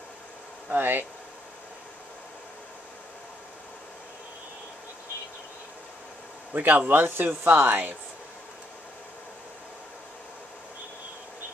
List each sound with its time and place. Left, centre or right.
0.7 s speech: right
6.5 s speech: right
6.9 s speech: right